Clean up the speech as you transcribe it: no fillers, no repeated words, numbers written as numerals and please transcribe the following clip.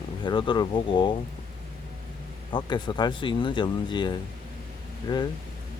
회로도를 보고 밖에서 달 수 있는지 없는지를.